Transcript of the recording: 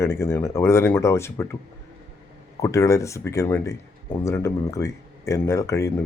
കാണിക്കുന്നതാണ്. അവർ തന്നെ ഇങ്ങോട്ട് ആവശ്യപ്പെട്ടു. കുട്ടികളെ രസിപ്പിക്കാൻ വേണ്ടി ഒന്ന് രണ്ട് മിമിക്രി എന്നാൽ കഴിയുന്ന.